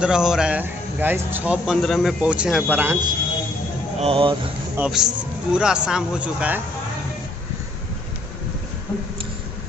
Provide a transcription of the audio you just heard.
हो रहा है गाइस, 6:15 में पहुँचे हैं ब्रांच और अब पूरा शाम हो चुका है।